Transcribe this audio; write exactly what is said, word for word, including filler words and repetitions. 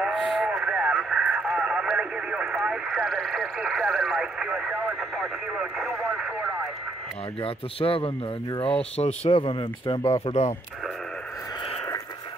All of them. Uh, I'm going to give you a five seven fifty-seven, Mike. Q S L, it's Park Kilo two one four nine. I got the seven, and you're also seven, and stand by for Dom.